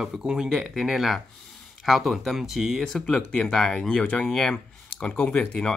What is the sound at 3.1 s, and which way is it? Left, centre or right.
Speech, centre.